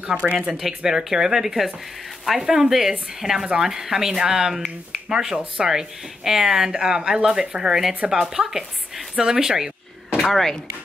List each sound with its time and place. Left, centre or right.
0.0 s speech: right
0.6 s a woman's voice: centre
10.1 s speech: centre